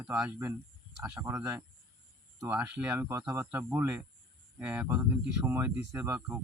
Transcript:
তো আসবেন আশা করা যায়। তো আসলে আমি কথাবার্তা বলে কতদিন কি সময় দিছে বা।